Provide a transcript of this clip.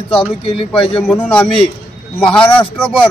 चालू केली पाहिजे. म्हणून आम्ही महाराष्ट्रभर.